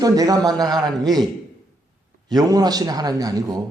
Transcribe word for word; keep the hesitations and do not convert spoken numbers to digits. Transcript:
또 내가 만난 하나님이 영원하신 하나님이 아니고.